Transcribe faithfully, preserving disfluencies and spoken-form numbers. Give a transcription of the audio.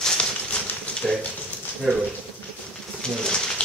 Okay. Here, Louie. Here.